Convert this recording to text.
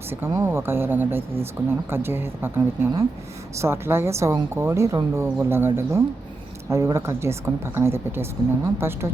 Capsicum, ఒక ఎర్రగడ్డ అయితే తీసుకున్నాను. కట్ చేసి అయితే పక్కన పెట్టినాను. సో అట్లాగే సగం కోడి, 2 ఉల్లగడ్డలు అవి కూడా కట్ చేసుకొని పక్కన అయితే పెట్టేసుకున్నాను. ఫస్ట్.